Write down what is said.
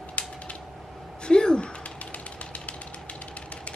Phew.